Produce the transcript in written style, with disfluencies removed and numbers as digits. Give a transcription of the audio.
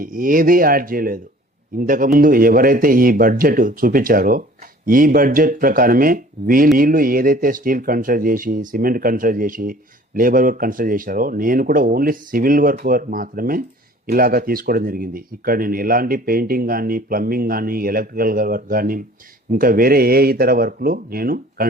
ఏది యాడ్ చేయలేదు. ఇంతకుముందు ఎవరైతే ఈ బడ్జెట్ చూపించారో ఈ బడ్జెట్ ప్రకారమే వీళ్ళు ఏదైతే స్టీల్ కన్సిడర్ చేసి, సిమెంట్ కన్సిడర్ చేసి, labour work consider చేశారో, నేను కూడా only civil work మాత్రమే ఇలాగా తీసుకోవడం జరిగింది. ఇక్కడ నేను ఎలాంటి పెయింటింగ్ కానీ, ప్లంబింగ్ కానీ, ఎలక్ట్రికల్ వర్క్ కానీ, ఇంకా వేరే ఏ ఇతర వర్క్లు నేను